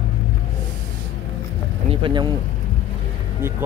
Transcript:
ອັນນີ້ເພິ່ນຍັງມີກ